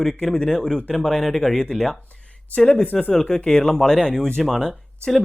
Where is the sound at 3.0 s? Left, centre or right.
Centre.